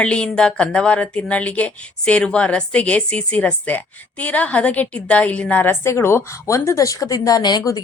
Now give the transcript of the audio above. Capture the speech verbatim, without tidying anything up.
ಹಳ್ಳಿಯಿಂದ ಕಂದವಾರ ತಿರ್ನಳ್ಳಿಗೆ ಸೇರುವ ರಸ್ತೆಗೆ ಸಿಸಿ ರಸ್ತೆ. ತೀರಾ ಹದಗೆಟ್ಟಿದ್ದ ಇಲ್ಲಿನ ರಸ್ತೆಗಳು ಒಂದು ದಶಕದಿಂದ ನೆನೆಗುದಿಗೆ.